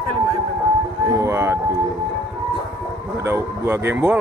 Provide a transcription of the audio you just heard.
Waduh. Ada dua gembol.